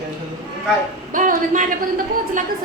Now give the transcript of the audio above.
काय? भाळवणीत माझ्यापर्यंत पोहोचला कसं?